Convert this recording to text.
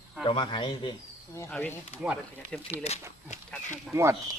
เจ้ามาไหดิ อาวิน งวด ขยันเซียมซีเลยจัด งวด